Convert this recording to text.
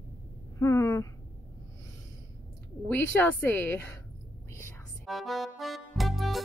We shall see. We shall see.